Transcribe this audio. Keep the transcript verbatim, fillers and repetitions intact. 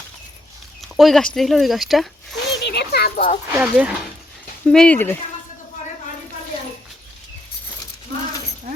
ওই গাছটা দেখলো, ওই গাছটা যাবে, মেরে দেবে।